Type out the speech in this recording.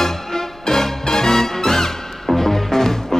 (no speech)